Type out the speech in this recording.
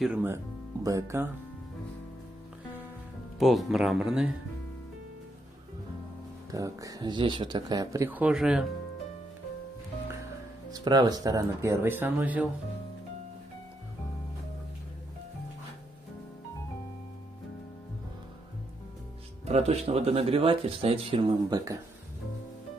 Фирмы Бека. Пол мраморный. Так, здесь вот такая прихожая. С правой стороны первый санузел. Проточный водонагреватель стоит фирмы Бека.